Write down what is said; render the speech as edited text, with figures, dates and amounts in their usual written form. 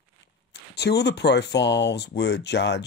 Two of the profiles were judged.